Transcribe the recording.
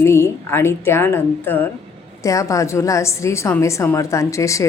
आणि त्यानंतर त्या बाजूला श्री स्वामी समर्थांचे.